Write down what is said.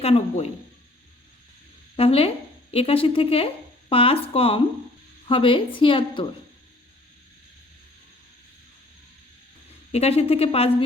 91। তাহলে 81 থেকে 5 কম হবে 76। 81 থেকে 5।